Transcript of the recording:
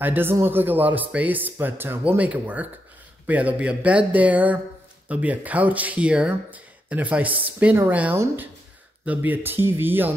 It doesn't look like a lot of space, but we'll make it work. But yeah, there'll be a bed there. There'll be a couch here. And if I spin around, there'll be a TV on